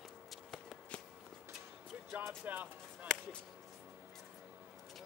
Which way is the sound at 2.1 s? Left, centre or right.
Right.